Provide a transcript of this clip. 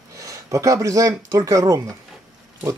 Пока обрезаем только ровно. Вот.